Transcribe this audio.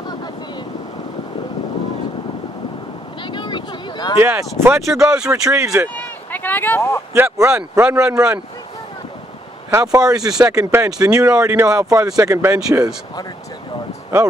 Can I go retrieve it? Yes, Fletcher goes, retrieves it. Hey, can I go? Yep, run, run, run, run. How far is the second bench? Then you already know how far the second bench is. 110 yards. Oh,